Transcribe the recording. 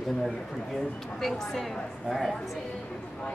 Been there pretty good. Think so. All right.